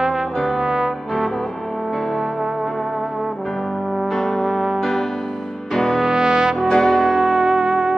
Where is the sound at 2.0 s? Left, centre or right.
Centre.